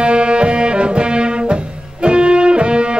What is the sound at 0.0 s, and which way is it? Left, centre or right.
Music, right.